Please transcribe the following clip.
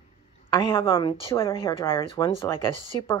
I have two other hair dryers. One's like a super